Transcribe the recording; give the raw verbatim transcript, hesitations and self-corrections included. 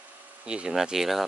ยี่สิบนาทีแล้วครับ